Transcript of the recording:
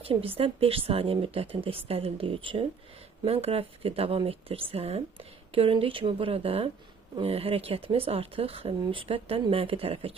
Lakin bizdən 5 saniyə müddətində istənildiyi üçün mən qrafiki davam etdirsəm, göründüyü kimi burada hərəkətimiz artıq müsbətdən mənfi tərəfə.